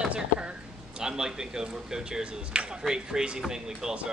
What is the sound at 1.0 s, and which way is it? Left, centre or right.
A woman's voice, centre.